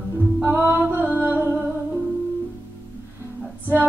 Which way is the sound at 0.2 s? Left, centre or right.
Right.